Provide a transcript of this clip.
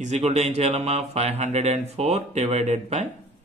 Is equal to ఏం చేయాలమ్మా? 504 divided by